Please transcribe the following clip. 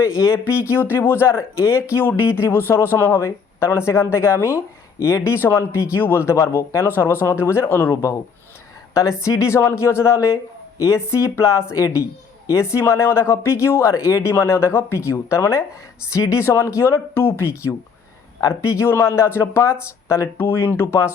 APQ ত্রিভুজ আর AQD ত্রিভুজ সর্বসম হবে, তার মানে সেখান থেকে আমি AD সমান PQ বলতে পারবো। কেন? সর্বসম ত্রিভুজের অনুরূপ বাহু। তাহলে CD সমান কী হচ্ছে তাহলে? AC plus AD. AC মানেও দেখো PQ আর AD মানেও দেখো PQ, তার মানে CD সমান কী হলো? 2 PQ। আর PQর মান দেওয়া ছিল 5, তাহলে 2 ইন্টু 5।